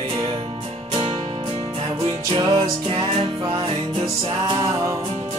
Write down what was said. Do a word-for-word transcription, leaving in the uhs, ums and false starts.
And we just can't find the sound.